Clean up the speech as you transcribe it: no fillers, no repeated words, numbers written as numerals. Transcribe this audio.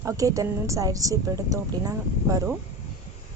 Okay, 10 minutes ஆயிடுச்சு. இப்போ எடுத்தோம் அப்படின்னா வரும்.